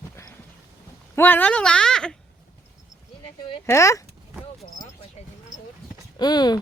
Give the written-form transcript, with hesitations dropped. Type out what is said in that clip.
ม่วนวะลูกหละ เฮ้อ อืม